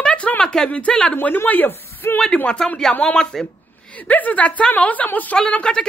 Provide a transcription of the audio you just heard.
Mobɛtena ma Kevin Taylor de mo anim ayɛ fun adi mo atam de ama mo asɛm. This is the time a wɔsɛ mo sɔle na mo ka kyerɛ.